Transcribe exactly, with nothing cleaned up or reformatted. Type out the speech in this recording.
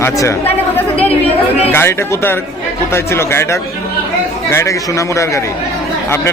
আচ্ছা। তাই কইতাছে দেরি হয়ে গেছে, দেরি। গাড়িটা কোথায় কোথায় ছিল গাড়িটা? গাড়িটা কি সোনামুড়ার গাড়ি আপনার?